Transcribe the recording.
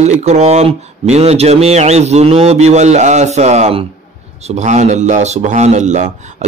इकराम मिन जमीअ ज़ुनूबि वल आसाम. सुभान अल्लाह, सुभान अल्लाह.